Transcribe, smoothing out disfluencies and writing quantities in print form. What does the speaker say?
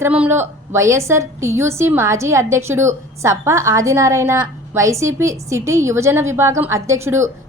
కార్యక్రమంలో వైఎస్ఆర్ టీయూసీ మాజీ అధ్యక్షుడు సప్పా ఆదినారాయణ, వైసీపీ సిటీ యువజన విభాగం అధ్యక్షుడు.